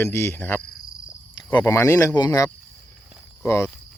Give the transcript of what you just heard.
นดีนะครับ ก็ประมาณนี้นะครับผมนะครับ ก็